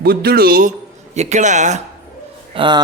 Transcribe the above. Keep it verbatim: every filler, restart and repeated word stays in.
బుద్ధుడు ఇక్కడ.